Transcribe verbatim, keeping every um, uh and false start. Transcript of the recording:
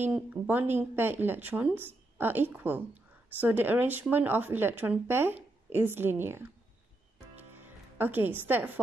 Bonding pair electrons are equal. So the arrangement of electron pair is linear. Okay, step four.